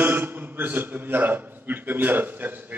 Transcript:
चुकून प्रेशर कमी झाला, स्पीड कमी झाला तर 440.